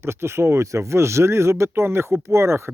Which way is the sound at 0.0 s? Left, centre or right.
Right.